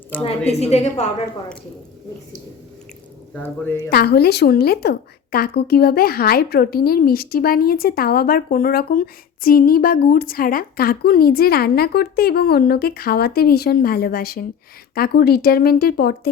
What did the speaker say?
হ্যাঁ, তিসিটাকে পাউডার করা ছিল মিক্সিতে। তারপরে তাহলে শুনলে তো কাকু কিভাবে হাই প্রোটিনের মিষ্টি বানিয়েছে, তাও আবার কোনো রকম চিনি বা গুড় ছাড়া। কাকু নিজে রান্না করতে এবং অন্যকে খাওয়াতে ভীষণ ভালোবাসেন। কাকু রিটায়ারমেন্টের পর থেকে।